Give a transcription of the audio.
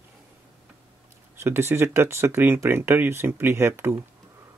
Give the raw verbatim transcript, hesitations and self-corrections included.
So this is a touch screen printer. You simply have to